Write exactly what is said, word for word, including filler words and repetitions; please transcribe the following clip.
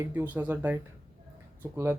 एक दिवसाचा डाएट चुकला.